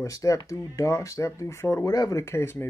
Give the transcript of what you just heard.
A step through dunk, step through floater, whatever the case may